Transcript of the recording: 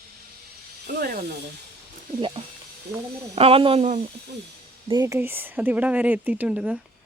ഇല്ല, ആ വന്നു വന്നു വന്നു. ദേ ഗൈസ്, അതിവിടെ വരെ എത്തിയിട്ടുണ്ട്. ഇതാ.